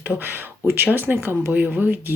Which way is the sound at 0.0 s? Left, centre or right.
Right.